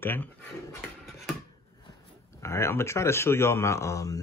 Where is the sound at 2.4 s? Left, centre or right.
Centre.